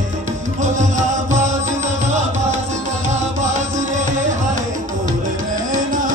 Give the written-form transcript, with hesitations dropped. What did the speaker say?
ओ दगाबाज दगाबाज दगाबाज रे, हाय तोरे नैना।